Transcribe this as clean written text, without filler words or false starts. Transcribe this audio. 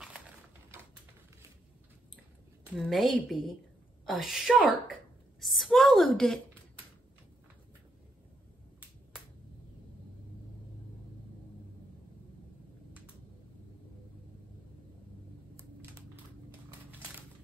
Maybe a shark swallowed it.